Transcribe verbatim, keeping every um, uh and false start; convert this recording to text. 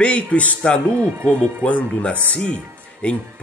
Peito está nu como quando nasci, em.